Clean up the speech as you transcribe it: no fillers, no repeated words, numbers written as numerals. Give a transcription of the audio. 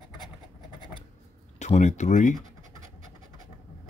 23.